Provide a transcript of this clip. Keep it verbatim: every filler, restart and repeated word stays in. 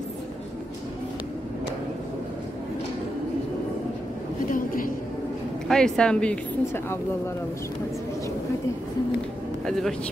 Hadi al gel. Hayır, sen büyüksün, sen ablalar alır. Hadi. Hadi. Hadi bakayım.